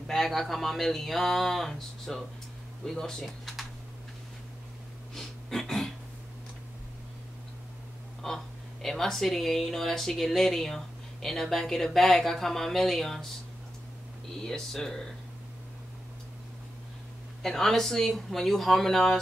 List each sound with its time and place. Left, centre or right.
0.0 s speech: centre
5.1 s a sound: centre
8.2 s a sound: centre
8.8 s speech: centre
14.7 s speech: centre
17.4 s speech: centre